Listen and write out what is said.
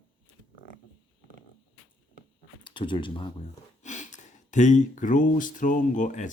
조절 좀 하고요. They grow stronger as